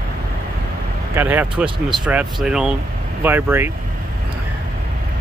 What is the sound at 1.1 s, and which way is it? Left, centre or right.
Speech, centre.